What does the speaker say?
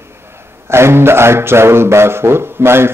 And I travel by foot. My